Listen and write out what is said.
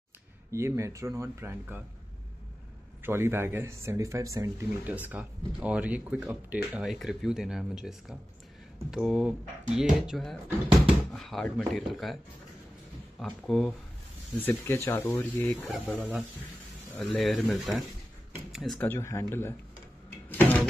ये मेट्रोनॉट ब्रांड का trolley bag है, 75 सेंटीमीटर्स का, और ये क्विक अपडेट एक रिव्यू देना है मुझे इसका। तो ये जो है हार्ड मटेरियल का है, आपको ज़िप के चारों ओर ये एक रबर वाला लेयर मिलता है। इसका जो हैंडल है।